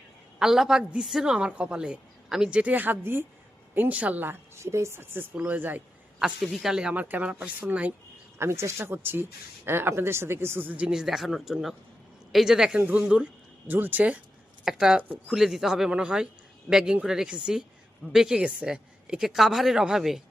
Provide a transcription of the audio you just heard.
আল্লাহ পাক দিচ্ছেনও আমার কপালে, আমি যেটাই হাত দিই ইনশাল্লাহ সেটাই সাকসেসফুল হয়ে যায়। আজকে বিকালে আমার ক্যামেরা পার্সন নাই, আমি চেষ্টা করছি আপনাদের সাথে কিছু জিনিস দেখানোর জন্য। এই যে দেখেন ধুন্দুল ঝুলছে, একটা খুলে দিতে হবে মনে হয়, ব্যাগিং করে রেখেছি, বেঁকে গেছে, একে কাভারের অভাবে।